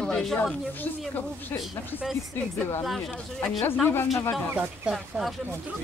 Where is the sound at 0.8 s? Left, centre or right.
Left.